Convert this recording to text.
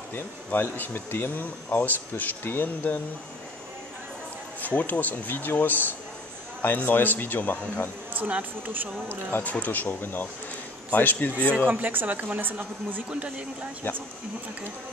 Dem, weil ich mit dem aus bestehenden Fotos und Videos ein neues Video machen kann. So eine Art Fotoshow oder? Art Fotoshow, genau. Beispiel wäre. Sehr komplex, aber kann man das dann auch mit Musik unterlegen gleich? Ja. So? Mhm, okay.